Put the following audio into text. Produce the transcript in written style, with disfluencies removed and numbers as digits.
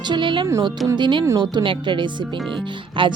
চলে এলাম নতুন দিনের নতুন একটা রেসিপি নিয়ে। আজ।